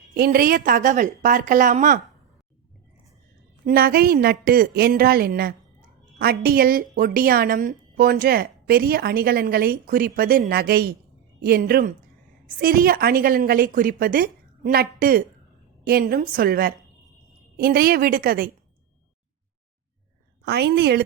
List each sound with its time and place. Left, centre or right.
0.1 s a woman's voice: right
3.7 s a woman's voice: right
20.4 s a woman's voice: right